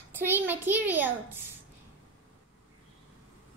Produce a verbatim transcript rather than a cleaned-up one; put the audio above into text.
Three materials.